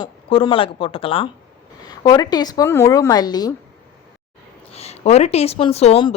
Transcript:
குருமிளகு போட்டுக்கலாம். 1 டீஸ்பூன் முழு மல்லி, 1 டீஸ்பூன் சோம்பு.